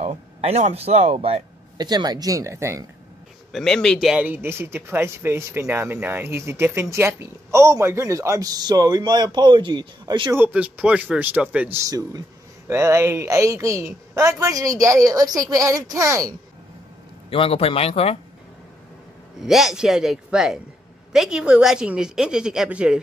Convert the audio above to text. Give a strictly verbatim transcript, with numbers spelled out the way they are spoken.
I know I'm slow, but it's in my genes, I think. Remember, Daddy, this is the Plushverse phenomenon. He's a different Jeffy. Oh my goodness, I'm sorry. My apologies. I sure hope this Plushverse stuff ends soon. Well, I, I agree. Unfortunately, Daddy, it looks like we're out of time. You wanna go play Minecraft? That sounds like fun. Thank you for watching this interesting episode of